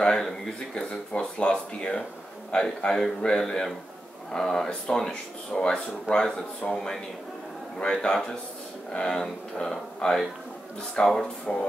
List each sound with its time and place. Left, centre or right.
0.0 s speech: centre